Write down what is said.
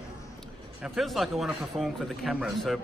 Now it feels like I want to perform for the camera, so